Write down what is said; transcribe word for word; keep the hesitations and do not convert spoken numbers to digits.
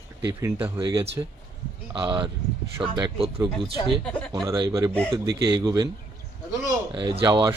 টিফিনটা হয়ে গেছে, আর সব ব্যাগপত্র গুছিয়ে ওনারা এবারে বোটের দিকে এগোবেন। যাওয়া।